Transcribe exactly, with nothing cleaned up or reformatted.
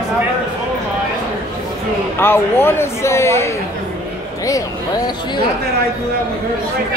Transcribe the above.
I want to say, damn, last year.